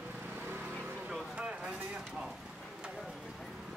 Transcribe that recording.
韭菜还没好。